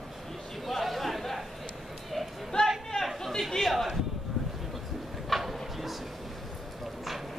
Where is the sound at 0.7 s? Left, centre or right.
Centre.